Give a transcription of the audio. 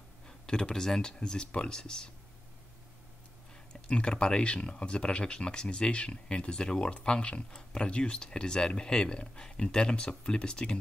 to represent these policies. Incorporation of the projection maximization into the reward function produced a desired behavior in terms of flipper sticking.